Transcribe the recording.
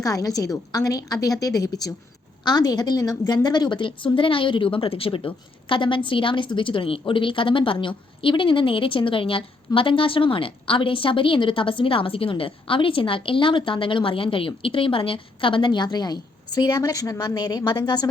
കാര്യങ്ങൾ ചെയ്തു. അങ്ങനെ അദ്ദേഹത്തെ ദഹിപ്പിച്ചു. ആ ദേഹത്തിൽ നിന്നും ഗന്ധർവ രൂപത്തിൽ സുന്ദരനായ ഒരു രൂപം പ്രത്യക്ഷപ്പെട്ടു. കദംബൻ ശ്രീരാമനെ സ്തുതിച്ചു തുടങ്ങി. ഒടുവിൽ കദംബൻ പറഞ്ഞു, ഇവിടെ നിന്ന് നേരെ ചെന്നു കഴിഞ്ഞാൽ മതംഗാശ്രമമാണ്. അവിടെ ശബരി എന്നൊരു തപസ്വിനി താമസിക്കുന്നുണ്ട്. അവിടെ ചെന്നാൽ എല്ലാ വൃത്താന്തങ്ങളും അറിയാൻ കഴിയും. ഇത്രയും പറഞ്ഞ് കബന്ധൻ യാത്രയായി. ശ്രീരാമലക്ഷ്മണന്മാർ നേരെ മതംഗാശ്രമ.